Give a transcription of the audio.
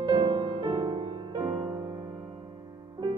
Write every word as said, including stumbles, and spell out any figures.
(no speech)